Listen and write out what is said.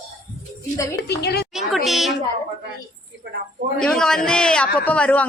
இந்த வீடு திங்களே. மீன்குட்டி இவங்க வந்து அப்பப்போ வருவாங்க.